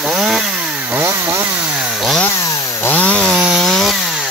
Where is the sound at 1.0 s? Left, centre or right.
Right.